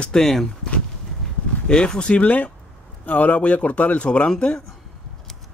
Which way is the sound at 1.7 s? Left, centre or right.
Centre.